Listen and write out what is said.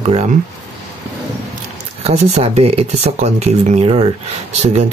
Kasi sabi, it is a concave mirror. So, ganito.